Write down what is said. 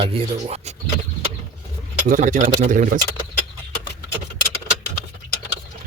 লাগিয়ে দেবো।